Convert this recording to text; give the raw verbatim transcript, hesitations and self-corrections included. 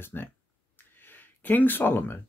Isn't it? King Solomon